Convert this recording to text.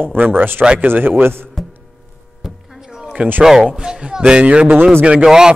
Remember, a strike is a hit with control. Then your balloon is going to go off.